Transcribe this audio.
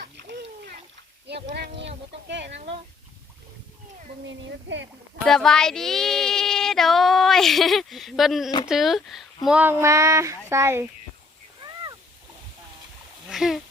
เงียวก็นั่งเงียวบ่ต้องแก้นั่งลง เบิ่งนี่นี่มันเทพ สบายดี โดย เพิ่นซื้อม่วงมาใส่